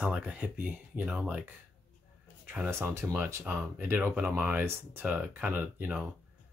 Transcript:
Sound like a hippie, you know, like trying to sound too much. It did open up my eyes to kind of, you know,